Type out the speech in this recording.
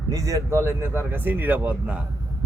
নিজের দলের নেতার কাছেই নিরাপদ না।